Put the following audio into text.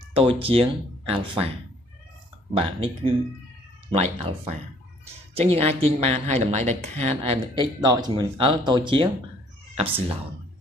តូចជាង alpha។ បាទនេះគឺតម្លៃ alpha។ អញ្ចឹងយើងអាចទាញបានហើយតម្លៃដាច់ខាត f នៃ x ដកជាមួយនឹង L តូចជាង epsilon។